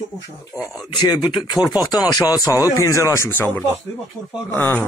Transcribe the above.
Şey, bu torpaqdan aşağı salıb, pəncərə açmısan burada. Torpaqdır, bax torpağı. Aha.